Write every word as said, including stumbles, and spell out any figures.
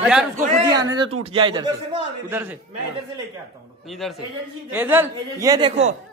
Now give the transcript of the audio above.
यार उसको खुद ही आने दे, तू उठ जा इधर से, उधर से। मैं इधर से लेके आता हूँ। इधर से। इधर ये देखो।